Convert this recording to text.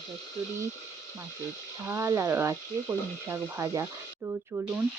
চচ্চড়ি, মাছের ঝাল, আর আছে কলমি শাক ভাজা। তো চলুন।